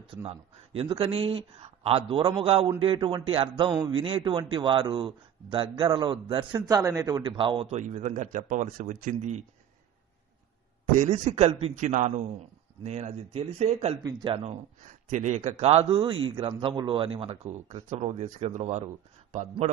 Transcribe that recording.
చెప్తున్నాను. ఎందుకని ఆ దూరముగా ఉండేటువంటి అర్థం వినేటువంటి వారు దగ్గరలో దర్శించాలనేటువంటి భావంతో ఈ విధంగా చెప్పవలసి వచ్చింది. తెలిసి కల్పించినాను, నేను అది తెలిసే కల్పించాను, తెలియక కాదు ఈ గ్రంథములో అని మనకు కృష్ణప్రభు దేశికేంద్రుల వారు 13వ.